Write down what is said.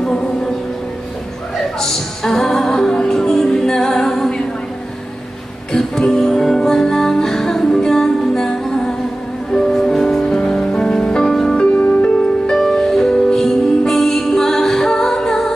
Mo sa akin ang gabing walang hangganan. Hindi mahanap.